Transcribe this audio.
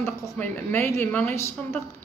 قورقمايمەن. مەيلى، ماڭا ھېچقانداق.